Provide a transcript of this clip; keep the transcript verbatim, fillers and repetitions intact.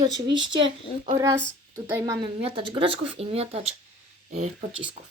Oczywiście oraz tutaj mamy miotacz groszków i miotacz y, pocisków.